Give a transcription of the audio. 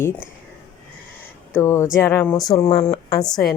তো যারা মুসলমান আছেন।